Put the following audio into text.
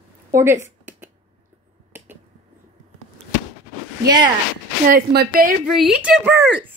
Or this. Yeah, that's my favorite YouTubers.